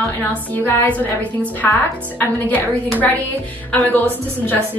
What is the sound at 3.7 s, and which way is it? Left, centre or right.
Speech, left.